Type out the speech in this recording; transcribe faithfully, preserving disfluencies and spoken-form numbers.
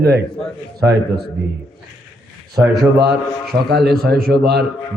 ছয় তসবিহ, ছয়শো বার সকালে, ছয়শো বার।